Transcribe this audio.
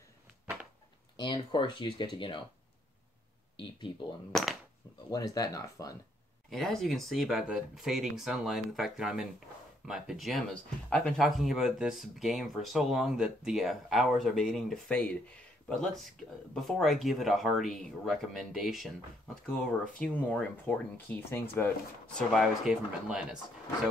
And of course, you just get to, you know, eat people, and when is that not fun? And as you can see by the fading sunlight and the fact that I'm in my pajamas, I've been talking about this game for so long that the hours are beginning to fade. But let's, before I give it a hearty recommendation, let's go over a few more important key things about Survive Escape from Atlantis. So